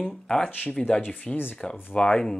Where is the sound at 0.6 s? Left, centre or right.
Left.